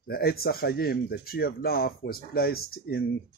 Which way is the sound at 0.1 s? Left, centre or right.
Left.